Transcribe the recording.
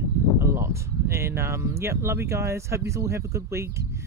A lot. And yep, love you guys. Hope you all have a good week.